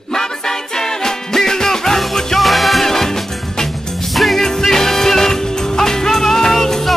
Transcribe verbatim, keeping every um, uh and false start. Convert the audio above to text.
Mama sang tenor. Me and little brother would join in, singing, singing, singing a troubled.